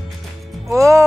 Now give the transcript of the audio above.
ও।